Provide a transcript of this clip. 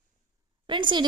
friends, ఈ